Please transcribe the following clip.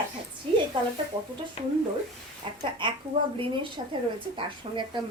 দেখাচ্ছি এই কালারটা কতটা সুন্দর, একটা অ্যাকুয়া গ্রিনের সাথে রয়েছে, তার সঙ্গে একটা।